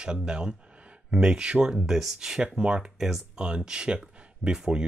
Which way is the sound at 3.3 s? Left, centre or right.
Centre.